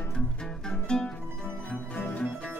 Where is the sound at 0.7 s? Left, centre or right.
Centre.